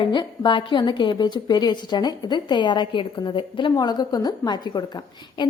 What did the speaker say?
കഴിഞ്ഞ് ബാക്കി വന്ന കേബേജ് ഉപ്പേരി വെച്ചിട്ടാണ് ഇത് തയ്യാറാക്കിയെടുക്കുന്നത്. ഇതിലെ മുളകൊക്കെ ഒന്ന് മാറ്റി കൊടുക്കാം.